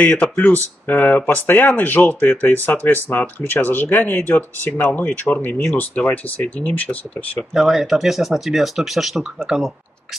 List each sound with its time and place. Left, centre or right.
0.0 s speech: left
0.4 s speech: left
7.5 s speech: centre
9.2 s speech: centre